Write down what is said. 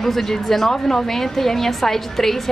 Blusa de R$19,90 e a minha saia de R$